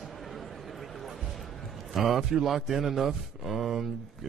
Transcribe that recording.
If you're locked in enough,